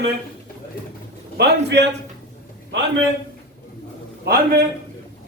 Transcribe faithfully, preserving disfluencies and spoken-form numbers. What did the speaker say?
Mı? Var mı fiyat? Var mı? Var mı?